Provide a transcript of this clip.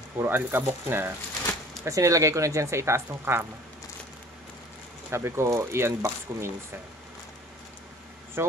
Puro alikabok na. Kasi nilagay ko na dyan sa itaas ng kama. Sabi ko, i-unbox ko minsan. So,